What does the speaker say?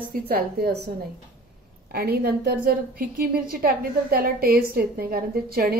ती चालते असं नाही. आणि नंतर जर फिकी मिरची टाकली तर त्याला टेस्ट येत नाही, कारण ते चणे.